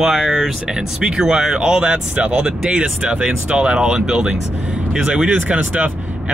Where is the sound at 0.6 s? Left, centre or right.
Right.